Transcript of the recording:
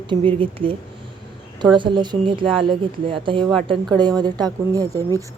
कोथिंबीर घेतली आहे, थोडासा लसूण घेतला, आलं घेतलं आहे. आता हे वाटण कढईमध्ये टाकून घ्यायचं आहे, मिक्स.